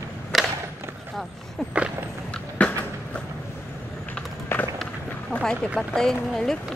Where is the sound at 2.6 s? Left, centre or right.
Centre.